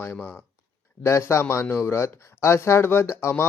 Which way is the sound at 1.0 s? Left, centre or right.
Left.